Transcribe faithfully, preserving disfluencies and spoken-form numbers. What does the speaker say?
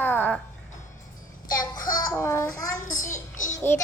The crow wants to eat.